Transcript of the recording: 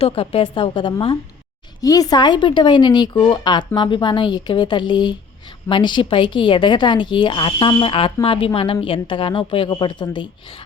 కప్పేస్తావు కదమ్మా. ఈ సాయి బిడ్డవైన నీకు ఆత్మాభిమానం ఎక్కువే తల్లి. మనిషి పైకి ఎదగటానికి ఆత్మాభిమానం ఎంతగానో ఉపయోగపడుతుంది.